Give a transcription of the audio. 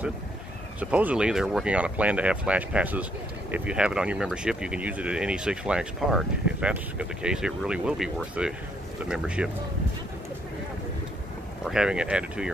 Supposedly, they're working on a plan to have FlashPasses. If you have it on your membership, you can use it at any Six Flags park. If that's the case, it really will be worth the membership or having it added to your